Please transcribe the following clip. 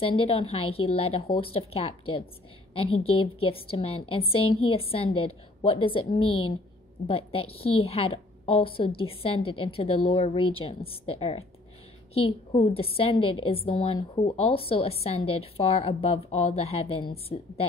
Ascended on high, he led a host of captives, and he gave gifts to men. And saying he ascended, what does it mean but that he had also descended into the lower regions, the earth? He who descended is the one who also ascended far above all the heavens, that